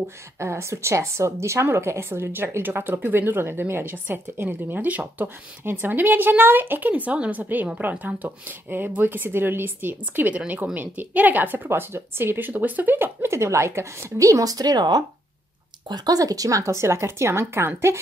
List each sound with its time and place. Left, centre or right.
0.4 s a woman's voice: right